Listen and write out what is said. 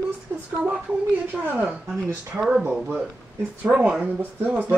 This girl, why can't we be in China? I mean, it's terrible, but... It's terrible, I mean, but still, it's